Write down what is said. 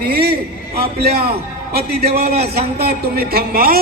आपल्या पतिदेवाला सांगतात, तुम्ही थांबा.